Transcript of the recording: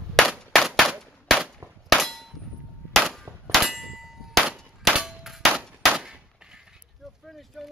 You're finished on.